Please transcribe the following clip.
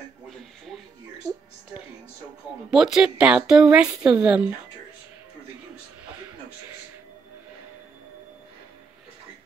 What about the rest of them?